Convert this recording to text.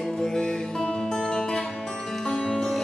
Away.